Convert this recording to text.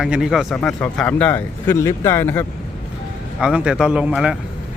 หลังจากนี้ก็สามารถสอบถามได้ขึ้นลิฟต์ได้นะครับ เอาตั้งแต่ตอนลงมาแล้ว